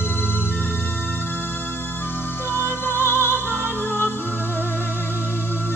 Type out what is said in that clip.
Your love and your grace.